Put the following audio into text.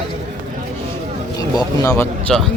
বকনা বাচ্চা।